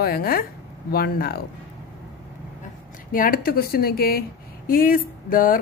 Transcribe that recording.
അങ്ങ് 1 ആവും. ഇനി അടുത്ത ക്വസ്റ്റ്യൻ നോക്കിയേ. Is there